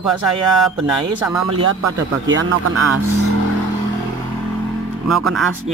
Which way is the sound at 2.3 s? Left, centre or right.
Right.